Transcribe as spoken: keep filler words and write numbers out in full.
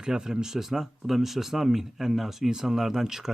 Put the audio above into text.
Kafire müstesna. Bu da müstesna min. Ennasu insanlardan çıkar.